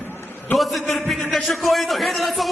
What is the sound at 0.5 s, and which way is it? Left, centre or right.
Speech, centre.